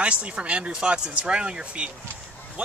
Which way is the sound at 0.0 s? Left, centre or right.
Centre.